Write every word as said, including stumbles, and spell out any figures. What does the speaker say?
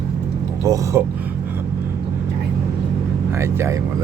โอ้โห ตกใจหมดเลย หายใจหมด